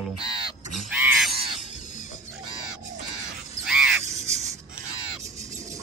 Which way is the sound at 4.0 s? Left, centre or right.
Right.